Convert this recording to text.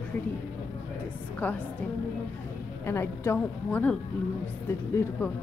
Pretty disgusting. And I don't want to lose the little.